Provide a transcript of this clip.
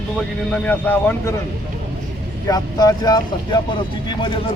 भगिनींना मी असं आवाहन करेन की आत्ताच्या सध्या परिस्थितीमध्ये जर.